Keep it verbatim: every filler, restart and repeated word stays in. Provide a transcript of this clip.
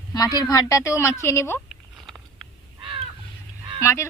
মাটির ভাঁড়টাতেও মাখিয়ে নেব। মাটির।